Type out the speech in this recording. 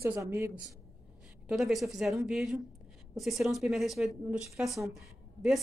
Seus amigos. Toda vez que eu fizer um vídeo, vocês serão os primeiros a receber notificação. Vê.